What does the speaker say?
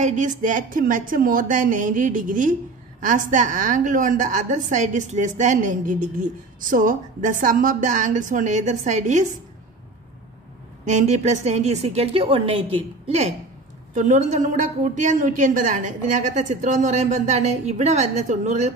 Is that much more than 90 degree as the angle on the other side is less than 90 degree. So the sum of the angles on either side is 90 plus 90 is equal to 180 അല്ലേ? 90-ഉം 90-ഉം കൂടെ കൂട്ടിയാൽ 180 ആണ്. ഇതിനകത്തെ ചിത്രം എന്ന് പറയുമ്പോൾ എന്താണ്? ഇവിടെ വരുന്ന 90-ൽ.